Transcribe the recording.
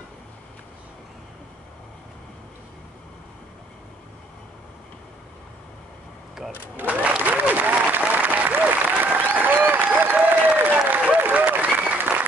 Got it.